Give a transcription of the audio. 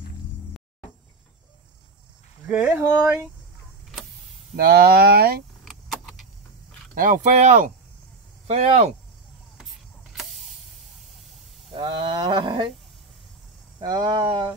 Ghế hơi. Đấy. Thấy không? Phê không? Phê không? Đấy. À.